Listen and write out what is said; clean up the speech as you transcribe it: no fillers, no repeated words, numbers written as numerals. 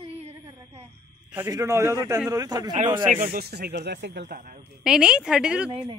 32 ना हो जाओ तो टेंशन हो रही, 32। अरे सही कर दो, उससे सही कर दो, ऐसे गलत आ रहा है। नहीं, 32। नहीं।